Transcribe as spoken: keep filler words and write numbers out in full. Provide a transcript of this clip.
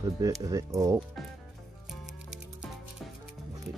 A bit of it up. If it